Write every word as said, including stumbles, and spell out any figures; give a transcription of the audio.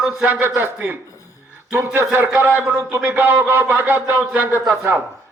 म्हणून सांगत असतील, तुमचं सरकार आहे म्हणून तुम्ही गावोगाव भागात जाऊन सांगत असाल.